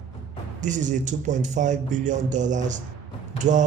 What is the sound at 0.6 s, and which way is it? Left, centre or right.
A man's voice, right.